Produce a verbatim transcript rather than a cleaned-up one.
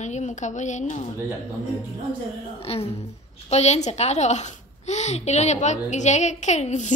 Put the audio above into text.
Nhưng mà không có giấy nó. Ừ. Bao giờ sẽ cá rồi. Đi luôn nhà bao giấy cái.